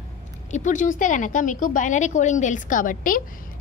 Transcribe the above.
ఇప్పుడు చూస్తే కనుక మీకు బైనరీ కోడింగ్ తెలుసు కాబట్టి.